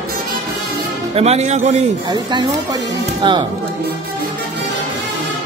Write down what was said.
Mani ña koni. Ari kañu koni.